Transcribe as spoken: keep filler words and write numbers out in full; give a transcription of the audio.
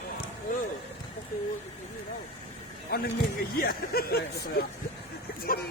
เออพวกกูไอ้นี่แล้ว อ๋อหนึ่งหนึ่งไอ้เหี้ย